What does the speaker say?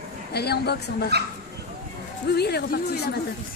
Elle est en box en bas. Oui, elle est repartie ce matin.